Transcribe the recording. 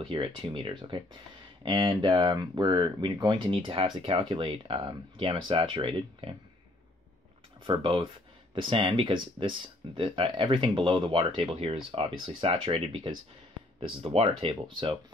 Here at 2 meters, okay? And we're going to need to have to calculate gamma saturated, okay, for both the sand, because everything below the water table here is obviously saturated because this is the water table. So